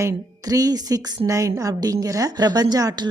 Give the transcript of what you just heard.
369 அப்படிங்கிற பிரபஞ்ச ஆற்றல்.